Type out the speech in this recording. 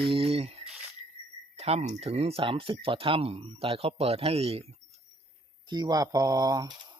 มี ถ้ำถึง30กว่าถ้ำแต่เขาเปิดให้ ที่ว่าพอ